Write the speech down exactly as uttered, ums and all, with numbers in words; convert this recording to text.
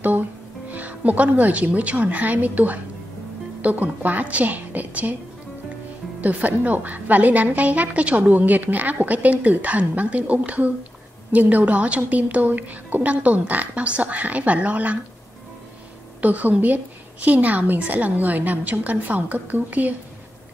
Tôi, một con người chỉ mới tròn hai mươi tuổi, tôi còn quá trẻ để chết. Tôi phẫn nộ và lên án gay gắt cái trò đùa nghiệt ngã của cái tên tử thần mang tên ung thư. Nhưng đâu đó trong tim tôi cũng đang tồn tại bao sợ hãi và lo lắng. Tôi không biết khi nào mình sẽ là người nằm trong căn phòng cấp cứu kia.